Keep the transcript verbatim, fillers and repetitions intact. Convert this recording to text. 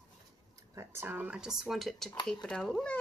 But um, I just want it to keep it a little.